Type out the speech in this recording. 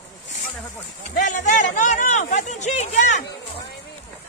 Dele, dele, no, no, falta un chin ya.